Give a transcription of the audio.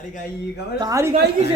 તારીખ આવી ગઈ છે.